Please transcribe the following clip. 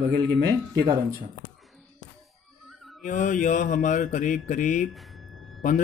बघेल कि मैं के कारण छ। यो हमर करीब करीब 15।